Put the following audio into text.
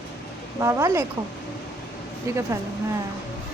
বাবা লেখো, লিখে ফেলো। হ্যাঁ।